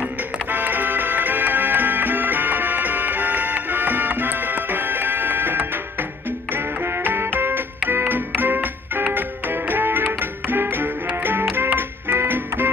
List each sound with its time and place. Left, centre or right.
0.5 s music: right